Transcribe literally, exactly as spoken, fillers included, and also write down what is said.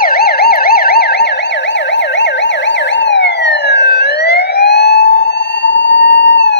(no speech)